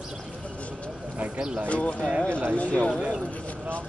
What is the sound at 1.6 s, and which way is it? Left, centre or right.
Speech, left.